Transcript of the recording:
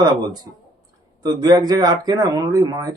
কথা বলছি। তো দু এক জায়গায় আটকে না মনে হলো মা।